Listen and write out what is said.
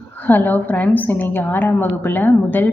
hello friends, இன்றைக்கி ஆறாம் வகுப்பில் முதல்